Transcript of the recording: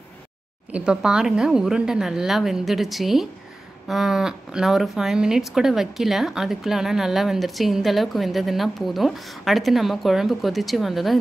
இப்போ பாருங்கள், உருண்டை நல்லா வெந்துடுச்சு. நான் ஒரு 5 மினிட்ஸ் கூட வைக்கல, அதுக்குள்ளே ஆனால் நல்லா வெந்துருச்சு. இந்த அளவுக்கு வெந்ததுன்னா போதும். அடுத்து நம்ம குழம்பு கொதித்து வந்ததும்.